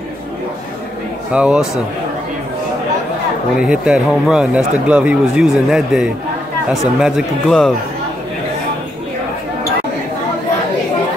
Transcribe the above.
How awesome. When he hit that home run, that's the glove he was using that day. That's a magical glove.